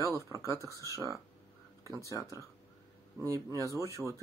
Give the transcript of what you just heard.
В прокатах США, в кинотеатрах. Не озвучивают.